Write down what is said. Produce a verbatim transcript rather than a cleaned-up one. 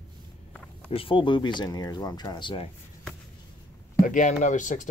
There's full boobies in here is what I'm trying to say. Again, another six.